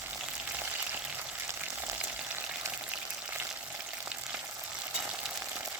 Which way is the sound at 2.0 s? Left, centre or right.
Centre.